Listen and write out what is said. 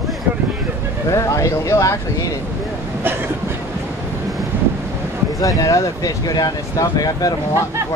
He's gonna eat it. He'll actually eat it. He's letting that other fish go down his stomach. I fed him a lot before.